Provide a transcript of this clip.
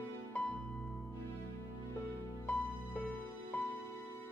(no speech)